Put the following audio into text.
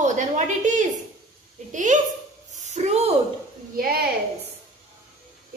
Then what it is? It is fruit. Yes.